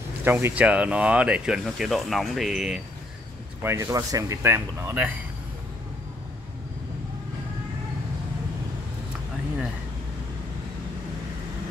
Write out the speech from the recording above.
Trong khi chờ nó để chuyển sang chế độ nóng thì quay cho các bác xem cái tem của nó đây. Đấy này.